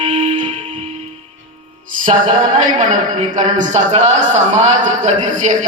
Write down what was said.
सगळा नाही म्हणत मी, कारण सगळा समाज कधीच एका.